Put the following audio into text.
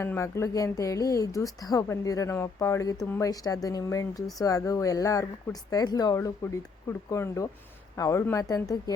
ನನ್ನ ಮಗಳಿಗೆ ಅಂತೇಳಿ ಜ್ಯೂಸ್ ತಗೊಬಂದಿದ್ರು ನಮ್ಮಪ್ಪ. ಅವಳಿಗೆ ತುಂಬ ಇಷ್ಟ ಅದು ನಿಂಬೆಹಣ್ಣು ಜ್ಯೂಸು. ಅದು ಎಲ್ಲರಿಗೂ ಕುಡಿಸ್ತಾ ಇದ್ಲು ಅವಳು ಕುಡ್ಕೊಂಡು. ಅವಳ ಮಾತಂತೂ.